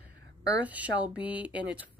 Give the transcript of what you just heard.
Earth shall be in its